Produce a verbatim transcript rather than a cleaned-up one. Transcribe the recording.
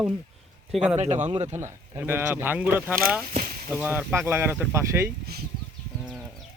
ঠিকানা এটা ভাঙ্গুড়া থানা। এটা ভাঙ্গুড়া থানা, তোমার পাগলাগারদের পাশেই। আহ,